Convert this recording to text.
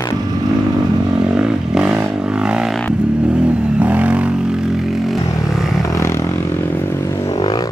(no speech)